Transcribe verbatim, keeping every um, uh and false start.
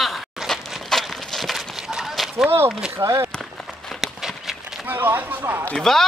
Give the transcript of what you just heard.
טוב, מיכאל. תבעט!